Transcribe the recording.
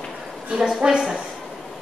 Y las juezas.